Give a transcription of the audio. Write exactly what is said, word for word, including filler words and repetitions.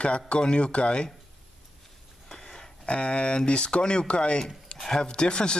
Koniukai. And these Koniukai have differences.